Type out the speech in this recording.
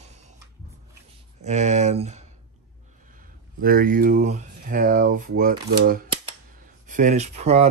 And there you have what the finished product.